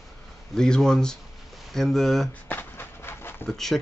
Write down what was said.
These ones and the chicken.